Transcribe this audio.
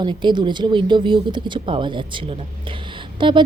অনেকটাই দূরে ছিল, উইন্ডো ভিউ কিন্তু কিছু পাওয়া যাচ্ছিল না। তারপর।